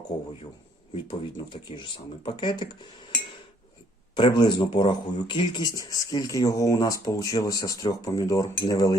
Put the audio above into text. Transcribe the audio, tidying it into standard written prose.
Запаковую відповідно в такий же самий пакетик. Приблизно порахую кількість, скільки його у нас вийшло з трьох помідор невеликих.